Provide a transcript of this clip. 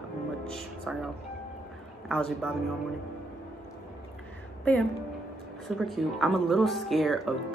Much. Sorry, y'all. Allergy bothering me all morning. But yeah, super cute. I'm a little scared of